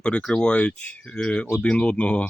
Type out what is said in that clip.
Перекривають один одного.